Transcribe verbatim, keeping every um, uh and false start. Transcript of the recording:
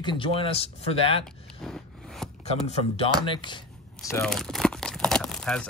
Can join us for that. Coming from Dominic. So has